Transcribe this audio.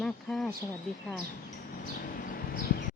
มากค่ะ สวัสดีค่ะ